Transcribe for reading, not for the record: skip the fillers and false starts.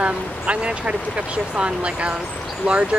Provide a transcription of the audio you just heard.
I'm gonna try to pick up shifts on like a larger